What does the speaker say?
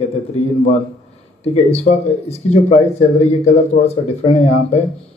कहते हैं 3 in 1, ठीक है। इस वक्त इसकी जो प्राइस चल रही है, कलर थोड़ा सा डिफरेंट है यहाँ पे।